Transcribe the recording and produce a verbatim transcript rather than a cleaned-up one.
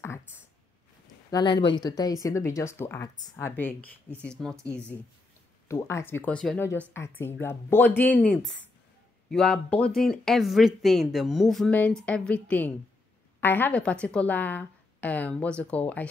Act. Don't let anybody to tell you, say, no be just to act. I beg, it is not easy to act because you are not just acting, you are bodying it. You are bodying everything, the movement, everything. I have a particular, um, what's it called? I